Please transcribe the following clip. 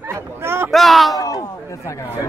No! That's not gonna work.